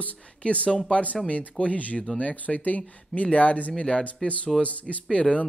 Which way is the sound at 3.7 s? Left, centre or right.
Left.